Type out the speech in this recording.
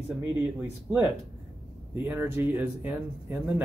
Immediately split. The energy is in the